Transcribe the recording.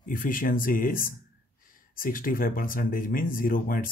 Efficiency is 65% means 0.